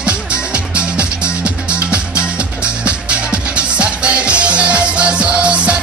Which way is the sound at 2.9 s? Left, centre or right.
Centre.